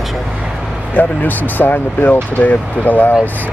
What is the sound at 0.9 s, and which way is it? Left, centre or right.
Speech, left.